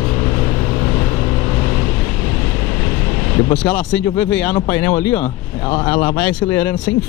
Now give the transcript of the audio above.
Depois que ela acende o VVA no painel ali, ó, ela vai acelerando sem